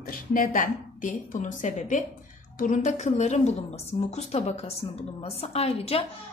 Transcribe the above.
Nedendi bunun sebebi? Burunda kılların bulunması, mukus tabakasının bulunması, ayrıca